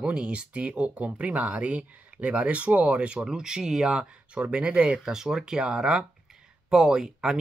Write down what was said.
Protagonisti o comprimari, le varie suore, Suor Lucia, Suor Benedetta, Suor Chiara, poi